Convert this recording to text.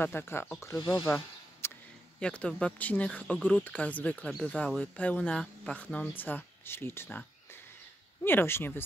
Taka okrywowa, jak to w babcinych ogródkach zwykle bywały, pełna, pachnąca, śliczna. Nie rośnie wysoko.